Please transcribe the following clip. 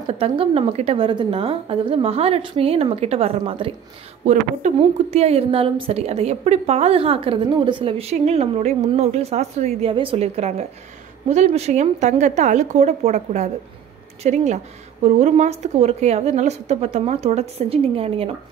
இப்போ தங்கம் நம்மக்கிட்ட வருதுன்னா அது வந்து மகாலட்சுமியே நம்மக்கிட்ட வர்ற மாதிரி. ஒரு பொட்டு மூக்குத்தியாக இருந்தாலும் சரி, அதை எப்படி பாதுகாக்கிறதுன்னு ஒரு சில விஷயங்கள் நம்மளுடைய முன்னோர்கள் சாஸ்திர ரீதியாகவே சொல்லியிருக்கிறாங்க. முதல் விஷயம், தங்கத்தை அழுக்கோடு போடக்கூடாது. சரிங்களா? ஒரு மாதத்துக்கு ஒருக்கையாவது நல்லா சுத்தபத்தமாக தொடச்சி செஞ்சு நீங்கள் அணியணும்.